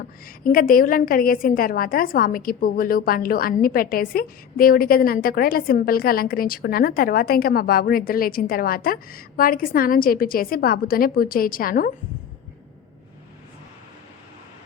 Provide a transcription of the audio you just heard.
ఇంకా దేవుళ్ళని కడిగేసిన తర్వాత స్వామికి పువ్వులు, పండ్లు అన్నీ పెట్టేసి దేవుడి గదిని అంతా కూడా ఇలా సింపుల్గా అలంకరించుకున్నాను. తర్వాత ఇంకా మా బాబు నిద్ర లేచిన తర్వాత వాడికి స్నానం చేపించేసి బాబుతోనే పూజ చేయించాను.